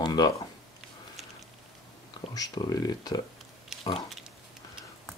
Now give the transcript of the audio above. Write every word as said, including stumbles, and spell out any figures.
Onda, kao što vidite, a,